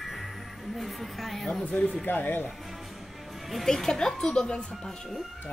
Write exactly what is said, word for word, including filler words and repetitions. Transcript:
Vamos verificar ela. Vamos verificar ela. Ele tem que quebrar tudo, obviamente, essa parte, viu?